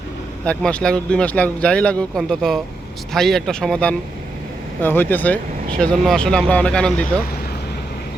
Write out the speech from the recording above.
এক মাস লাগুক, 2 মাস লাগুক, যাই লাগুক, অন্তত স্থায়ী একটা সমাধান হইতেছে, সেজন্য আসলে আমরা অনেক আনন্দিত।